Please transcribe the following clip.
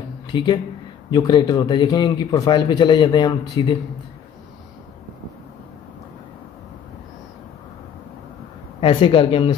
ठीक है, जो क्रिएटर होता है। देखें इनकी प्रोफाइल पे चले जाते हैं हम सीधे, ऐसे करके हमने।